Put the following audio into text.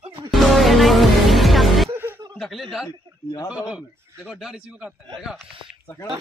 देखले डर, देखो डर इसी को कहते हैं, देखा।